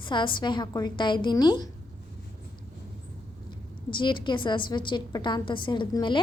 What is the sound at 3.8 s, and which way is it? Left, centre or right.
A woman's voice, centre.